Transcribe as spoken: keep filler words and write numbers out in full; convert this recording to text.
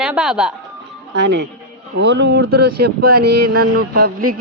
బాబా. అని ఓలు ఊడుతురో చెప్పని నన్ను పబ్లిక్.